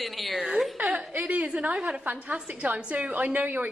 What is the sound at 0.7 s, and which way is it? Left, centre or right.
Speech, right.